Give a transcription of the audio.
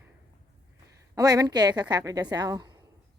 เอาไว้มันแก่คักๆเลยจะเอา.